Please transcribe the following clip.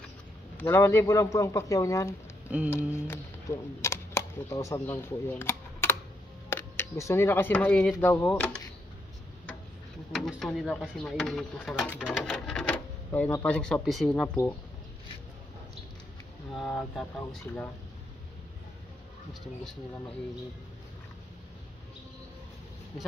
2,000 lang po ang pakyaw niyan. 2,000 lang po yan. Gusto nila kasi mainit daw ho. Gusto nila kasi mainit, masarap daw. Kaya napasok sa opisina po, nagtataho sila. Gusto nila mainit.